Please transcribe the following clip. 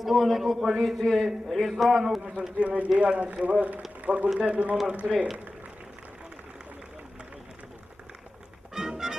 Полковнику поліції Різану адміністративної діяльності ВС факультету номер 3.